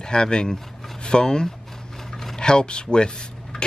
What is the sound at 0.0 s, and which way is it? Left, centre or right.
Speech, left.